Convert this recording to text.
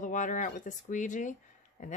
The water out with the squeegee, and